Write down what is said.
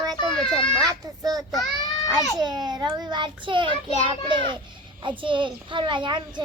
તો મજામાં થશો. તો આજે રવિવાર છે એટલે આપણે આજે ફરવા જવાનું છે.